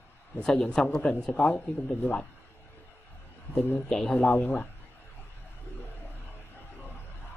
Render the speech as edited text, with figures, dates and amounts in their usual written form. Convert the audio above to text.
Mình xây dựng xong công trình sẽ có cái công trình như vậy. Tin nó chạy hơi lâu nha các bạn.